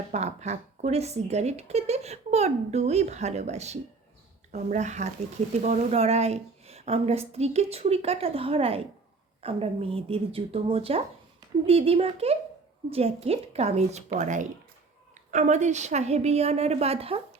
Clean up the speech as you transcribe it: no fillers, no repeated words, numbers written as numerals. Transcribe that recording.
পা ফাঁক করে সিগারেট খেতে বড্ডই ভালোবাসি। আমরা হাতে খেতে বড় ডরাই, আমরা স্ত্রীকে ছুরি কাটা ধরাই, আমরা মেয়েদের জুতো মোজা, দিদিমাকে জ্যাকেট কামিজ পরাই। আমাদের সাহেবিয়ানার বাধা।